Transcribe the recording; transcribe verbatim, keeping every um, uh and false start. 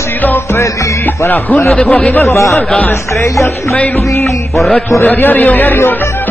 Sido feliz. Para Julio de Cuajimalpa. Las estrellas me iluminan. Borracho del diario.